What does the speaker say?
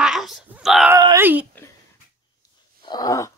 Fight!